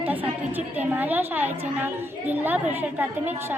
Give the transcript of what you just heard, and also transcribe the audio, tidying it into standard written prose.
सातवीत शिकते. माझ्या शाळेचे नाव जिल्हा परिषद प्राथमिक शाळा.